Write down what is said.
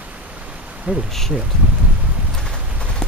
Holy shit.